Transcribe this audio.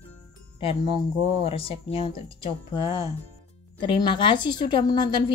Dan monggo resepnya untuk dicoba. Terima kasih sudah menonton.